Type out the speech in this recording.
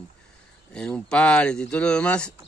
en un pallet y todo lo demás.